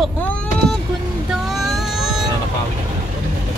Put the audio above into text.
Oh, ganda! Nanakawin.